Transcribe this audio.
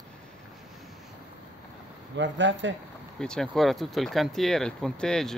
Guardate. Qui c'è ancora tutto il cantiere, il ponteggio.